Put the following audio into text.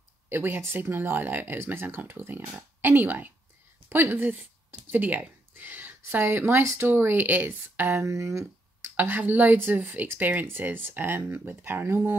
We had to sleep in a lilo. It was the most uncomfortable thing ever. Anyway, point of this video. So my story is, I have loads of experiences with the paranormal.